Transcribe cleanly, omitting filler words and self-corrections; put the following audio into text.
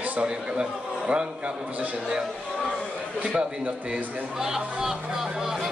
Sorry, I've got the wrong capo position there. Keep that in their tails again.